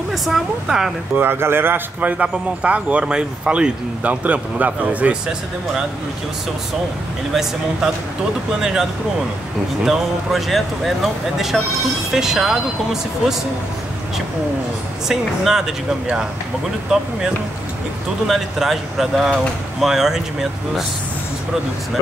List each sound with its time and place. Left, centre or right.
0.1 s speech: centre
1.1 s speech: right
8.5 s speech: centre
9.8 s speech: centre
15.0 s speech: centre
18.2 s speech: centre